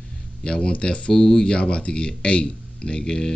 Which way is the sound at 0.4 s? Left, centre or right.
Left.